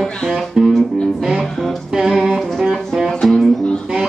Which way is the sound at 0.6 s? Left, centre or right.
Centre.